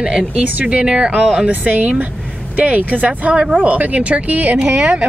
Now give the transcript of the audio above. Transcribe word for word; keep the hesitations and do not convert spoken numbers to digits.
And Easter dinner all on the same day, because that's how I roll. Cooking turkey and ham, and